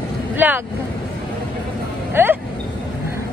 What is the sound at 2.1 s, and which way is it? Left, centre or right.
Vehicle, centre.